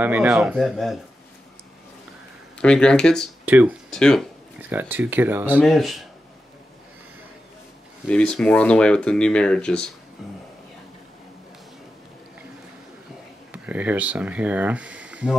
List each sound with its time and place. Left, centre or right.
0.0 s speech: centre
2.6 s speech: centre
4.6 s speech: centre
8.1 s speech: centre
13.5 s speech: centre